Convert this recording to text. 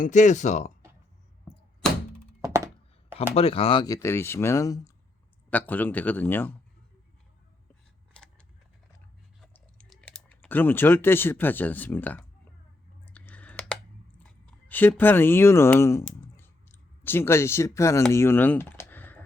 상태에서 한 번에 강하게 때리시면 딱 고정되거든요. 그러면 절대 실패하지 않습니다. 실패하는 이유는, 지금까지 실패하는 이유는